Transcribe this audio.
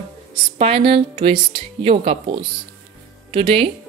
Spinal Twist Yoga Pose. Today